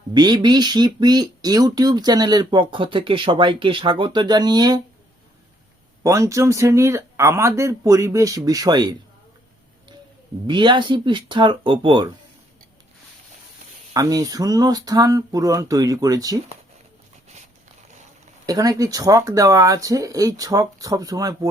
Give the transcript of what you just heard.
বিবিসিপি YouTube চ্যানেলের পক্ষ থেকে সবাইকে স্বাগত জানিয়ে পঞ্চম শ্রেণীর আমাদের পরিবেশ বিষয়ের 82 পৃষ্ঠার ওপর আমি শূন্যস্থান পূরণ তৈরি করেছি। এখানে একটি ছক দেওয়া আছে, এই ছক সবসময়।